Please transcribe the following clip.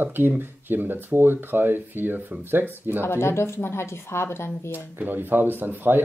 Abgeben. Hier mit einer 2, 3, 4, 5, 6, je nachdem. Aber da dürfte man halt die Farbe dann wählen. Genau, die Farbe ist dann frei.